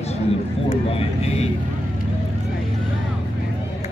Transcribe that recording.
For the 4x8.